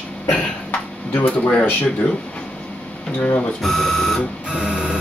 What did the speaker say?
Do it the way I should do. Yeah, let's move it up a little.